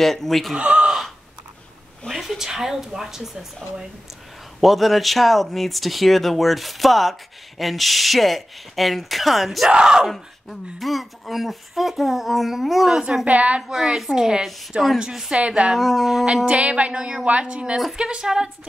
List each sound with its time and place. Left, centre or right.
0.0 s speech: centre
0.6 s a sound: right
2.0 s speech: centre
4.6 s speech: centre
9.7 s a woman's voice: centre
10.0 s speech: centre
13.2 s a woman's voice: right
13.6 s a woman's voice: centre
15.3 s a woman's voice: right
15.7 s speech: centre
16.4 s a woman's voice: right